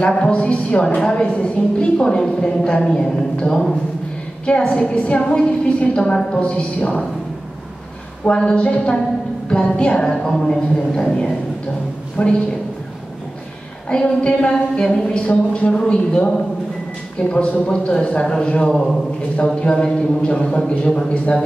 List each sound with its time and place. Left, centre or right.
0.0 s a woman's voice: centre
8.3 s a woman's voice: left
12.2 s a woman's voice: left
13.8 s a woman's voice: centre
18.7 s a man's voice: centre
19.5 s a woman's voice: centre